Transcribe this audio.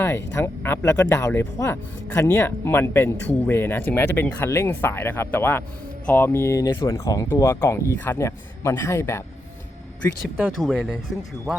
ทั้ง up แล้วก็ down เลย เพราะว่าคันเนี้ยมันเป็น two way นะ ถึงแม้จะเป็นคันเร่งสายนะครับ แต่ว่าพอมีในส่วนของตัวกล่อง e-clutch เนี่ย มันให้แบบ quick shifter two way เลย ซึ่งถือว่า